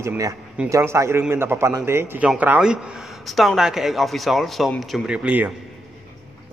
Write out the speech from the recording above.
ជំនះ។ អញ្ចឹងសាច់រឿងមានតែប៉ុណ្្នឹងទេ។ ជាចុងក្រោយ ស្តង់ដារ KH Official សូមជម្រាបលា។